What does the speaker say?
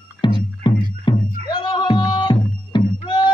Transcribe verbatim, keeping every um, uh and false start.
Yellow.